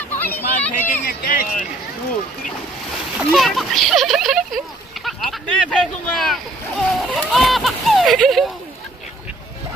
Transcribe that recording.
उस्मान फेंकेंगे कैच। 2 3। अब मैं फेंकूंगा।